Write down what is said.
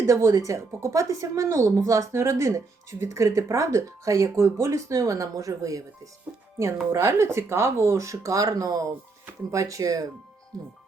Доводиться покопатися в минулому власної родини, щоб відкрити правду, хай якою болісною вона може виявитись. Ні, ну реально цікаво, шикарно, тим паче, ну,